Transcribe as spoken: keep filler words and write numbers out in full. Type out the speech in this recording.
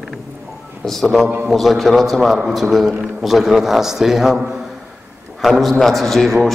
اصطلاح مذاکرات مربوط به مذاکرات هسته‌ای هم هنوز نتیجه.